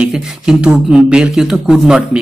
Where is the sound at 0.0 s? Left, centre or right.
Centre.